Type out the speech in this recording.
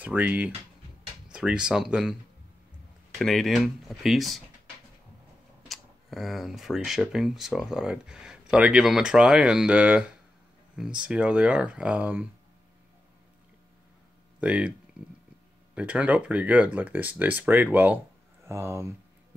Three something Canadian a piece, and free shipping. So I thought I'd give them a try and see how they are. They turned out pretty good. Like they sprayed well.